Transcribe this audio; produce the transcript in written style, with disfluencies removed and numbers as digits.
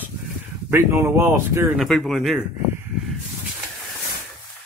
Beating on the wall, scaring the people in here.